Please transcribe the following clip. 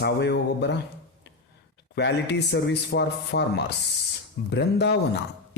ಸಾವಯವ ಗೊಬ್ಬರ, quality service for farmers. Brindavana.